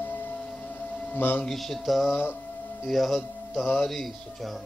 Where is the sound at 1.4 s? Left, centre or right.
Centre.